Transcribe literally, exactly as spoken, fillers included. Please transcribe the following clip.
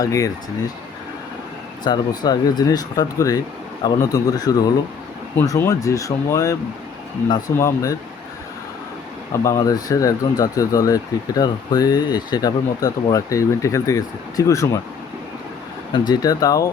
আগের জিনিস, চার বছর আগের জিনিস হঠাৎ করে আবার নতুন করে শুরু হলো। কোন সময়? যে সময় নাসুম আহমেদ বাংলাদেশের একজন জাতীয় দলের ক্রিকেটার হয়ে এশিয়া কাপের মতো এত বড় একটা ইভেন্টে খেলতে গেছে, ঠিক ওই সময়, যেটা তাও।